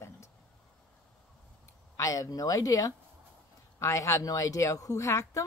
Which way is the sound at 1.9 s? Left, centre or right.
Left.